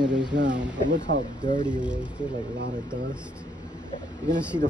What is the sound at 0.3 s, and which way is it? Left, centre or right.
Speech, right.